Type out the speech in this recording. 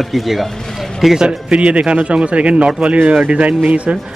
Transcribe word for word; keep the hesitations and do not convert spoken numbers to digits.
मत कीजिएगा, ठीक है सर। फिर ये दिखाना चाहूँगा sir, again not वाली डिज़ाइन में ही सर।